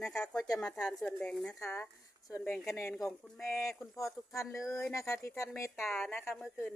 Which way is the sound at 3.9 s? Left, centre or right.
Left.